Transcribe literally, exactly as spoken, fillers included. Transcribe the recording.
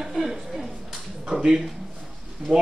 Com dic, molt.